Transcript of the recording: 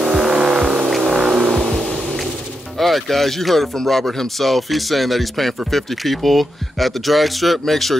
All right, guys, you heard it from Robert himself. He's saying that he's paying for 50 people at the drag strip. Make sure